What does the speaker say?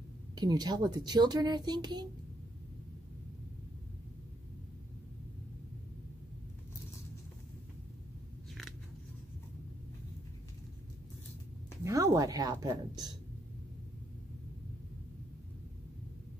Can you tell what the children are thinking? Now what happened?